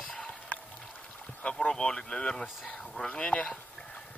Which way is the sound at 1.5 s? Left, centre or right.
Centre.